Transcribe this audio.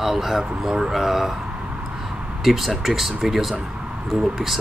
I'll have more tips and tricks videos on Google Pixel.